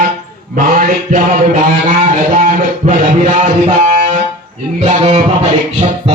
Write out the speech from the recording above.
మాణిక్యమకుటాకారజానుత్వజవిరాజిత ఇంద్రగోప పరిక్షప్త.